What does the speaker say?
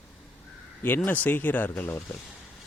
என்ன செய்கிறார்கள் அவர்கள்?